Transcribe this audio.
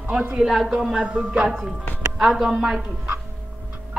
Until I got my Bugatti, I got Mikey.